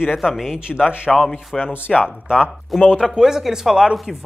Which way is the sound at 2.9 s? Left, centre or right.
Right.